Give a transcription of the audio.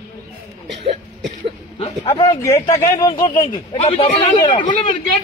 ଆପଣ ଗେଟ୍ଟା କାହିଁ ବନ୍ଦ କରୁଛନ୍ତି? ଏଟା ପବ୍ଲିକର।